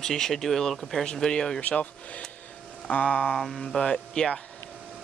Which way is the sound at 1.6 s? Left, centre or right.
Left.